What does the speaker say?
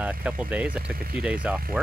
Couple days. I took a few days off work.